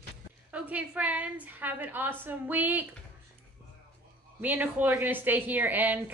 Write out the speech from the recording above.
Okay, friends, have an awesome week. Me and Nicole are going to stay here and